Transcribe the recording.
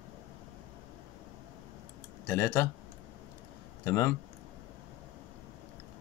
3، تمام.